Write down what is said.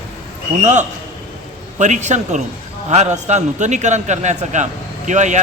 पुनः परीक्षण करून हा रस्ता नूतनीकरण करण्याचं काम किंवा या.